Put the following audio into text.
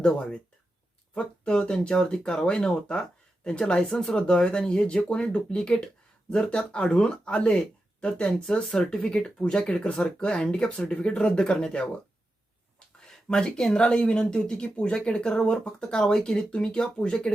व्हावेत. फक्त त्यांच्यावरती कारवाई न होता त्यांचे लायसन्स रद्द व्हावेत आणि हे जे कोणी डुप्लिकेट जर त्यात आढळून आले तर त्यांचं सर्टिफिकेट पूजा खेडकरसारखं हँडिकॅप सर्टिफिकेट रद्द करण्यात यावं. माझी केंद्रालाही विनंती होती की पूजा खेडकरवर फक्त कारवाई केली तुम्ही किंवा पूजा खेडकर.